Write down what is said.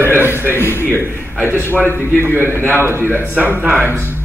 I'm saying it here. I just wanted to give you an analogy that sometimes